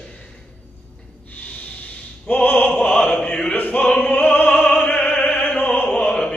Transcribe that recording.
Oh, what a beautiful morning, oh, what a